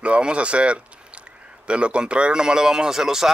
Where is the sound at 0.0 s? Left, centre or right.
Right.